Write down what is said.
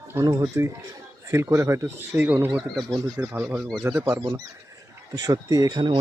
অনুভূতি ফিল করে হয়তো সেই অনুভূতিটা বন্ধুদের ভালোভাবে বোঝাতে পারবো না। তো সত্যি এখানে।